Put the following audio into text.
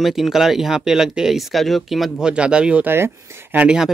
में 3 कलर यहाँ पे लगते हैं। इसका जो कीमत बहुत ज़्यादा भी होता है। एंड यहाँ पे।